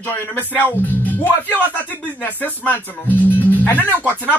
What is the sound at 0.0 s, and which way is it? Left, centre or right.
Speech, left.